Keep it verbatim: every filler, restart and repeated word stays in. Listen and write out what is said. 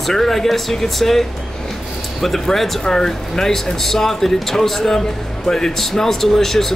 Dessert, I guess you could say. But the breads are nice and soft. They did toast them, but it smells delicious.